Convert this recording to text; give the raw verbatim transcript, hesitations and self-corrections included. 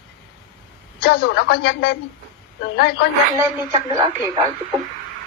Cho dù nó có nhân lên, nó có nhân lên đi chăng nữa thì nó cũng.